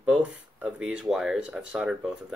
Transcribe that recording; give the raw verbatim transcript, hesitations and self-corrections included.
Both of these wires, I've soldered both of them.